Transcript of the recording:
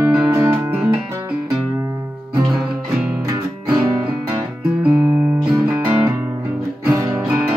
(no speech)